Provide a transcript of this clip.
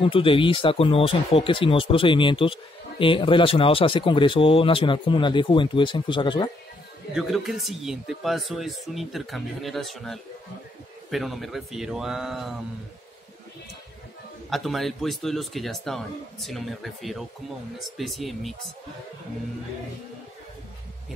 Puntos de vista, con nuevos enfoques y nuevos procedimientos relacionados a este Congreso Nacional Comunal de Juventudes en Fusagasugá? Yo creo que el siguiente paso es un intercambio generacional, pero no me refiero a tomar el puesto de los que ya estaban, sino me refiero como a una especie de mix.